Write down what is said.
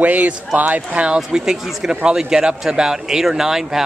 Weighs 5 pounds. We think he's going to probably get up to about 8 or 9 pounds.